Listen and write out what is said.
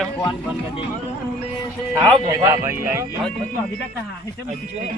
Phone બંધ કરી દેજે. આવો ભોપા. ભાઈ આવી. તો અભી તક કहाँ है?